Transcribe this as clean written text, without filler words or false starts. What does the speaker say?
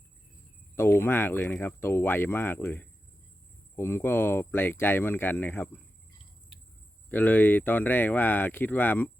โตมากเลยนะครับ โตไวมากเลย ผมก็แปลกใจเหมือนกันนะครับ ก็เลยตอนแรกว่าคิดว่า